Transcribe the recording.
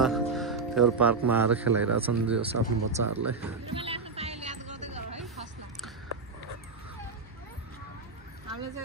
त्यो पार्कमा आएर खेलाइरहेछन् जो आफ्नो बच्चाहरूलाई।